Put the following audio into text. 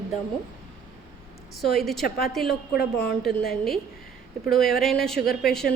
So ఇది చపాతీలోకి కూడా బాగుంటుందండి. ఇప్పుడు ఎవరైనా షుగర్ పేషెంట్.